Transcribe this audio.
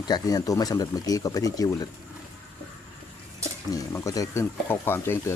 จากยืนยันตัวไม่สำเร็จเมื่อกี้ก็ไปที่ G Wallet นี่มันก็จะขึ้นข้อความแจ้งเตือน